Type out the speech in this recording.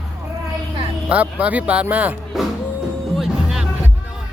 มา มาพี่ปานมา